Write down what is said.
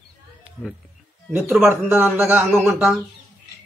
నెత్తురు పడుతుందని అనగా అంగం.